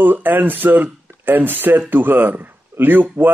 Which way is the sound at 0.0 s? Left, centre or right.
Right.